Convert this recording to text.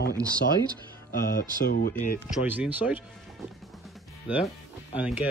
Inside, so it dries the inside there, and then get